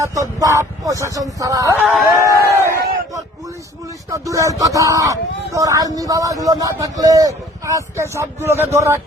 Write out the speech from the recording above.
তোর বাপ প্রশাসন ছাড়া, তোর পুলিশ তো দূরের কথা, তোর আর্মি বাবাগুলো না থাকলে আজকে সবগুলোকে ধরে।